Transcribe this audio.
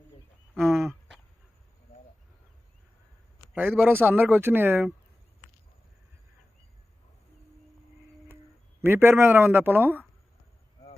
రైతు భరోసా అందరికి వచ్చినాయి. మీ పేరు మీద ఉందా పొలం?